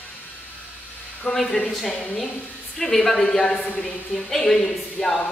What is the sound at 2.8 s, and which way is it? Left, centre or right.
A woman's voice, centre.